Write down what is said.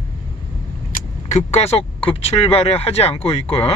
급가속 급출발을 하지 않고 있고요.